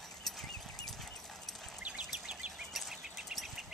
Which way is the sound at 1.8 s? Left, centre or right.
Centre.